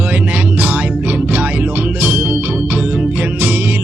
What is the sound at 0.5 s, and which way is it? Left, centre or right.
Music, right.